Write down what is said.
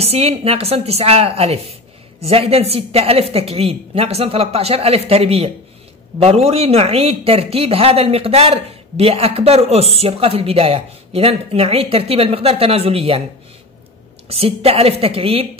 س ناقصا 9 ألف زائدا 6 ألف تكعيب ناقصا 13 ألف تربيع. ضروري نعيد ترتيب هذا المقدار بأكبر أس يبقى في البداية. إذا نعيد ترتيب المقدار تنازليا، 6 ألف تكعيب.